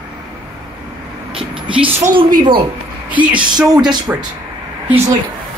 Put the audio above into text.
He's following me, bro. He is so desperate. He's like,